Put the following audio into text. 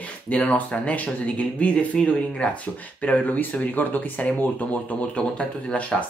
Della nostra Nations League. Il video è finito, vi ringrazio per averlo visto, vi ricordo che sarei molto molto molto contento se lasciaste